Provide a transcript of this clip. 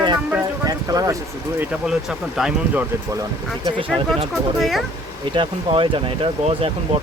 নাম্বারে যোগাযোগ এক কালার আছে শুধু, এটা বলে হচ্ছে আপনার ডায়মন্ড জর্জেট বলে অনেকে, ঠিক আছে? 3.5 হাত বহরের। এটা এখন পাওয়াই যায় না, এটা গজ এখন।